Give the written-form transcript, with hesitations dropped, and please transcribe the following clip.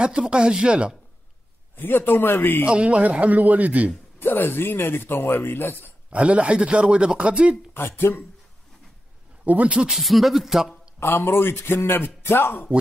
تبقى هجاله. هي طوموبيل. الله يرحم الوالدين. ترى زينة هذيك طوموبيلات. على لا حيدت لها رويده بقى تزيد. قاتم. وبنتو تسمى بالتا. امرو يتكنى بالتا.